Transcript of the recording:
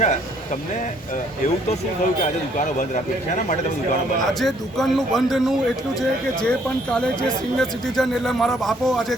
તમને એવું તો શું થયું કે આજે દુકાનો બંધ રાખી? શેના માટે તમે દુકાનો બંધ રાખી? આજે દુકાનનું બંધનું એટલું છે કે જે પણ કાલે જે સિનિયર સિટીઝન, એટલે મારા બાપો આજે.